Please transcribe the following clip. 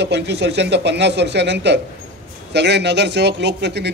25 वर्षांनंतर, 50 वर्षानंतर सगळे नगरसेवक, लोकप्रतिनिधी.